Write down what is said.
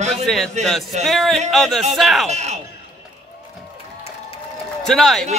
Present the Spirit of the South. Tonight we